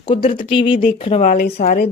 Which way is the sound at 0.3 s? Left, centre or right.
Centre.